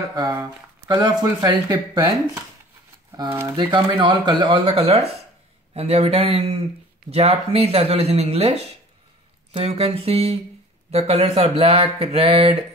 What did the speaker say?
Colorful felt tip pens. They come in all the colors, and they are written in Japanese as well as in English. So you can see the colors are black, red,